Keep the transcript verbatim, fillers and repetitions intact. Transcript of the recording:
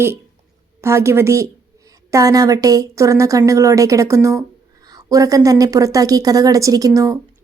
ഭാഗ്യവതി. താനാവട്ടെ തുറന്ന കണ്ണുകളോടെ കിടക്കുന്നു. ഉറക്കം തന്നെ പുറത്താക്കി കതകടച്ചിരിക്കുന്നു.